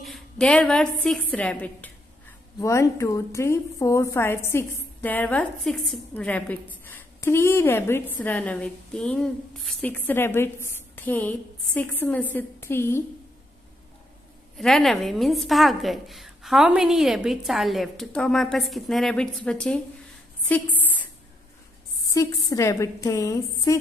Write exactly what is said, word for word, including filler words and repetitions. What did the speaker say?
There were six rabbit. One two three four five six. There were six rabbits. Three rabbits run away. तीन six rabbits थे, six में से three run away means भाग गए। How many rabbits are left? तो हमारे पास कितने rabbits बचे? Six. Six rabbit थे। सिक्स।